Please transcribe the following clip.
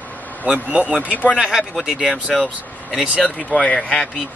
When people are not happy with their damn selves, and they see other people out here happy,